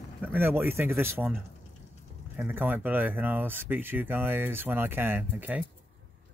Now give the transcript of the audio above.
Let me know what you think of this one in the comment below, and I'll speak to you guys when I can, okay?